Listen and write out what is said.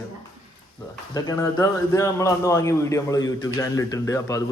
ഇതൊക്കെയാണ്. ഇത് നമ്മൾ അന്ന് വാങ്ങിയ വീഡിയോ നമ്മൾ യൂട്യൂബ് ചാനലിൽ ഇട്ടിട്ടുണ്ട്. അപ്പോൾ അത്.